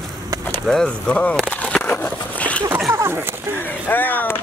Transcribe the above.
Let's go.